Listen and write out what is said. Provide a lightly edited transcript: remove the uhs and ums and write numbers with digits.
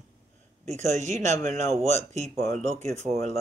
Because you never know what people are looking for.